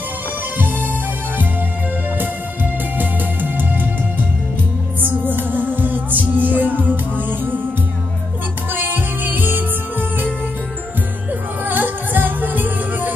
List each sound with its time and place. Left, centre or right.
2.1 s music: right
5.0 s music: right
8.7 s music: right
11.6 s music: right